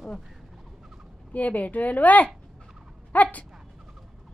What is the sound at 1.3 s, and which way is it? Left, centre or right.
Speech, left.